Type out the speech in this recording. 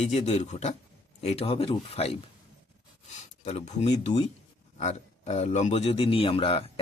এই যে দৈর্ঘ্যটা, এইটা হবে √5। তাহলে ভূমি 2 আর লম্ব যদি নিই আমরা।